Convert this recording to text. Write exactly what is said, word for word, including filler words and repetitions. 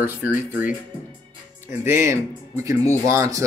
Fury three. And then we can move on to